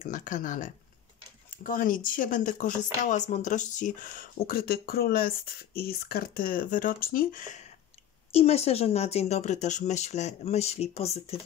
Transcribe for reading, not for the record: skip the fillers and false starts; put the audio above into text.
Na kanale. Kochani, dzisiaj będę korzystała z mądrości ukrytych królestw i z karty wyroczni. I myślę, że na dzień dobry też myśli pozytywne.